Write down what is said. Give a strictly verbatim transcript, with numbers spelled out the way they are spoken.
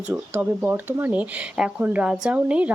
তবে বর্তমানে এখন রাজাও নেই।